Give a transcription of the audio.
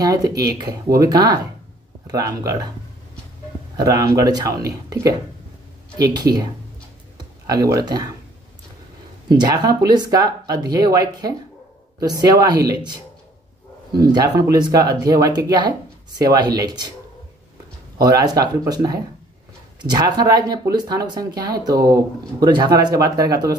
है? तो एक है, वो भी कहाँ है? रामगढ़, रामगढ़ छावनी, ठीक है, एक ही है। आगे बढ़ते हैं। झारखंड पुलिस का अध्येय वाक्य है तो सेवा ही लक्ष्य। झारखंड पुलिस का अध्येय वाक्य क्या है? सेवा ही लक्ष्य। और आज का आखिरी प्रश्न है, झारखंड राज्य में पुलिस थानों की संख्या है, तो पूरे झारखंड राज्य की बात करेगा तो।